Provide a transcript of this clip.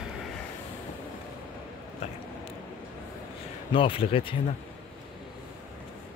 طيب نقف لغاية هنا.